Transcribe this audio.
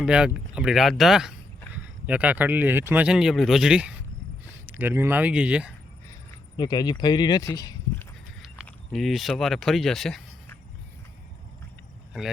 બે આપણી રાધા એકા ખડલી હીટમાં છે ને, એ આપણી રોજડી ગરમીમાં આવી ગઈ છે. જો કે હજી ફરી નથી, એ સવારે ફરી જશે. એટલે.